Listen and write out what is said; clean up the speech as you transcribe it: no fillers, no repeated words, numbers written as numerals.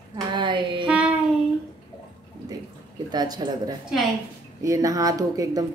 हाय हाय, देखो कितना अच्छा लग रहा है। चाय। ये नहा धो के एकदम।